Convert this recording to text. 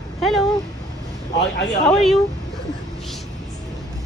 Hello, how are you?